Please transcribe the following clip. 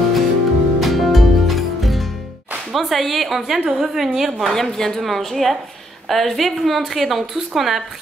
Bon, ça y est, on vient de revenir. Bon, Liam vient de manger, hein. Je vais vous montrer donc tout ce qu'on a pris.